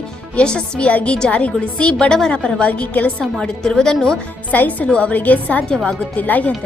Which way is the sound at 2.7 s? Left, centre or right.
Left.